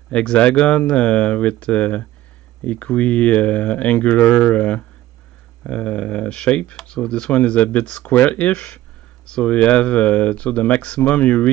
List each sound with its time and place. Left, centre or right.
0.1 s speech: centre